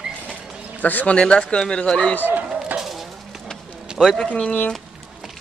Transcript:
Tá se escondendo das câmeras, olha isso. Oi, pequenininho.